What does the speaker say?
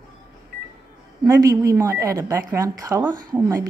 Maybe we might add a background color, or maybe